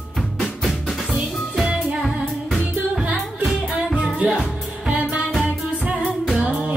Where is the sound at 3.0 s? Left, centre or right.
Right.